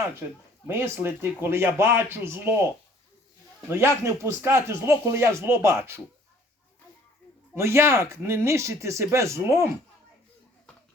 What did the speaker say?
Інакше мислити, коли я бачу зло? Ну як не впускати зло, коли я зло бачу? Ну як не нищити себе злом?